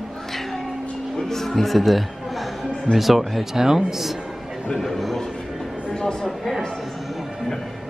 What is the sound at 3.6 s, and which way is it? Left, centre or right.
Speech, centre.